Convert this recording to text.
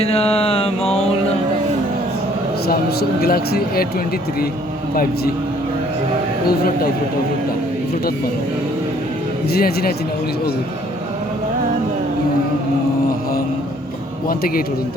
Samsung Galaxy A23 5G। উপরটা, উপরটা, উপরটা, উপরটাত মারো। জি না, জি না, জি না, 19 ওগু। 1 থেকে 8 পর্যন্ত।